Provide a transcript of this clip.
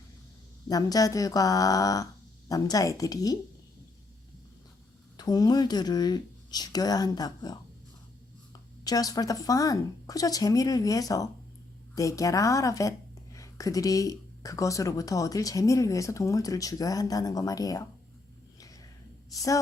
남자들과 남자애들이 동물들을 죽여야 한다고요. Just for the fun. 그저 재미를 위해서. They get out of it. 그들이 그것으로부터 얻을 재미를 위해서 동물들을 죽여야 한다는 거 말이에요. So